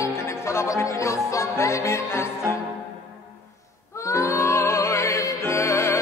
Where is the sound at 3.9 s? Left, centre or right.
Left.